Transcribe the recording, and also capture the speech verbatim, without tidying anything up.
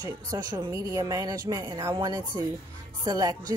Social media management, and I wanted to select just